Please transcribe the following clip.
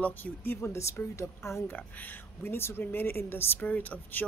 Block you, even the spirit of anger. We need to remain in the spirit of joy.